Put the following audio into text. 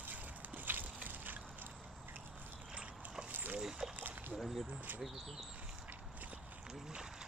Baik. Barang gitu, sering gitu.